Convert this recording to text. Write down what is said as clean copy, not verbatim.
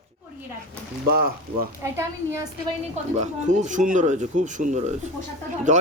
করিয়ে রাখবেন। বাহ বাহ, এটা আমি নিয়ে আসতে পারিনি কতদিন বন্ধ বাহ, খুব সুন্দর হয়েছে, খুব সুন্দর হয়েছে। প্রসাদটা ধরো। জয়।